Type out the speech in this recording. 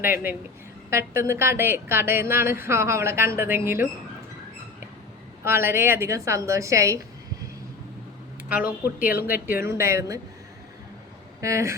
ഉണ്ടായിരുന്നു എനിക്ക്. പെട്ടെന്ന് കടയിൽ നിന്നാണ് അവളെ കണ്ടതെങ്കിലും വളരെയധികം സന്തോഷമായി. അവളും കുട്ടികളും കെട്ടിയവനും ഉണ്ടായിരുന്നു.